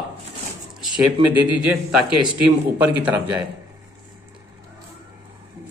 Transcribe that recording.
Shape में दे दीजिए ताकि स्टीम ऊपर की तरफ जाए।